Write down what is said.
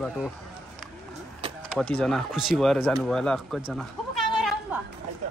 बाटो कतिजना खुसी भएर जानुभयो होला, कतिजना।